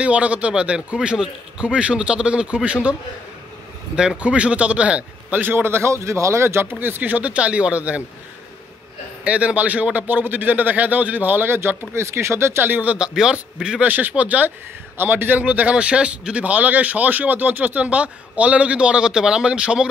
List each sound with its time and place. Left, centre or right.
0.0 s a man's voice: right
4.2 s a man's voice: right
5.5 s a man's voice: right
5.9 s speech: right
6.7 s a man's voice: right
7.0 s a man's voice: right
9.2 s a man's voice: right
12.6 s a man's voice: right
13.1 s a man's voice: centre
13.8 s a man's voice: right
15.0 s a man's voice: right
15.4 s a man's voice: right
17.8 s a man's voice: right